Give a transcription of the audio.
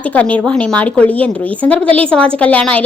ಆರ್ಥಿಕ ನಿರ್ವಹಣೆ ಮಾಡಿಕೊಳ್ಳಿ ಎಂದರು. ಈ ಸಂದರ್ಭದಲ್ಲಿ ಸಮಾಜ ಕಲ್ಯಾಣ.